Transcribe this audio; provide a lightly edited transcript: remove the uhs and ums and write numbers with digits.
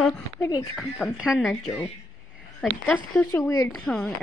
Where did it come from, Kanojo? Like, that's such a weird song.